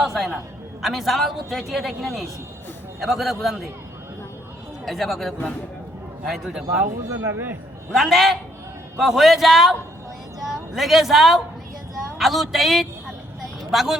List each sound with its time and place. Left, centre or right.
0.0 s a sound: centre
0.8 s a woman's voice: centre
4.9 s a woman's voice: centre
7.3 s a man's voice: right
7.9 s a woman's voice: centre